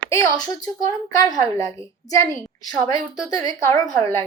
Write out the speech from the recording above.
এই অসহ্য গরম কার ভালো লাগে? জানি সবাই উত্তর দেবে কারোর ভালো লাগে।